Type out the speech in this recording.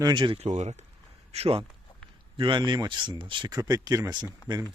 Öncelikli olarak şu an güvenliğim açısından işte köpek girmesin, benim.